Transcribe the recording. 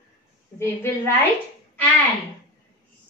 We will write an.